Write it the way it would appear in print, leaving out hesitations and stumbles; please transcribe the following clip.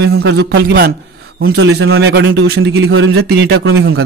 সংখ্যাৰ যোগফল কিমান? 39। আমি একৰ্ডিং টু কুৱেশ্যনটো কি লিখিব পাৰিম যে তিনিটা ক্ৰমিক সংখ্যা।